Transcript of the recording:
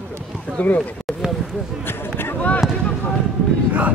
Добро.